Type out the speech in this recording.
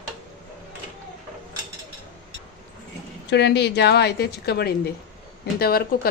చూడండి, ఈ జావా అయితే చిక్కబడింది. ఇంతవరకు.